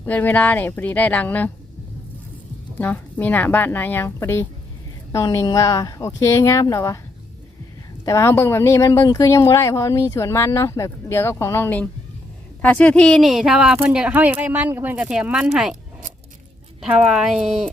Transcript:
เงินเวลาเนี่ยพอดีได้ลังหนึง เนาะมีหน้าบ้านหน้าหยังพอดี น้องนิงว่าโอเคงามเนาะวะ แต่ว่าเราเบิ่งแบบนี้มันเบิ่งคือยังบ่ได้เพราะมันมีสวนมันเนาะแบบเดียวกับของน้องนิง ถ้าชื่อที่นี่ถ้าว่าเพิ่นอยากเฮาอยากได้มันก็เพิ่นก็แถมมันให้ ถ้าว่าไอ้